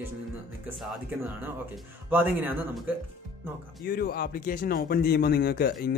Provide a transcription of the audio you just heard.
നിന്ന് നിങ്ങൾക്ക് സാധിക്കുന്നതാണ്. ഓക്കെ, അപ്പോൾ അതെങ്ങനെയാണെന്ന് നമുക്ക് നോക്കാം. ഈ ഒരു ആപ്ലിക്കേഷൻ ഓപ്പൺ ചെയ്യുമ്പോൾ നിങ്ങൾക്ക്